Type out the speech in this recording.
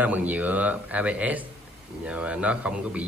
Bằng nhựa ABS mà nó không có bị.